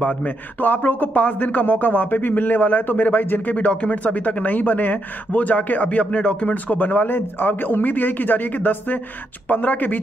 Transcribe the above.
बाद में। तो आप लोगों को 5 दिन का मौका वहां पे भी मिलने वाला है। तो मेरे भाई जिनके भी डॉक्यूमेंट्स अभी तक नहीं बने हैं वो जाके अभी अपने डॉक्यूमेंट्स को बनवा लें। आपकी उम्मीद यही की जा रही है कि 10 से 15 के बीच।